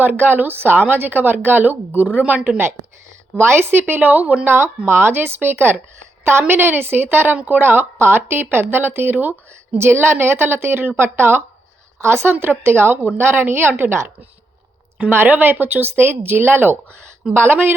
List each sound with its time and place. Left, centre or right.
0.0 s a woman's voice: right
3.3 s a woman's voice: right
4.4 s a woman's voice: right
9.7 s a woman's voice: right
15.1 s a woman's voice: right